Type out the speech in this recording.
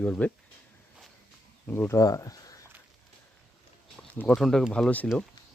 করবে। গরুটা গঠনটা ভালো ছিল।